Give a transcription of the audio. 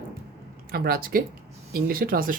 আমরা আজকে ইংলিশে ট্রান্সলেশন।